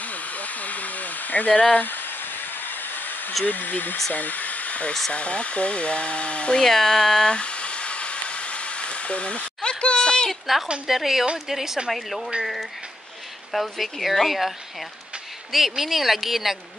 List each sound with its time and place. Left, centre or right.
0.0 s hair dryer: left
1.5 s speech: left
1.8 s a sound: left
3.4 s speech: left
6.6 s speech: centre
7.3 s a sound: left
10.9 s a woman's voice: centre
11.9 s speech: centre
13.5 s speech: centre
15.5 s speech: centre